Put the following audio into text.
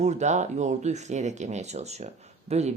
Burada yoğurdu üfleyerek yemeye çalışıyor. Böyle.